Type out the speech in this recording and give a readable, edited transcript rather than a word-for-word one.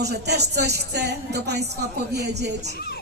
Może też coś chce do Państwa powiedzieć.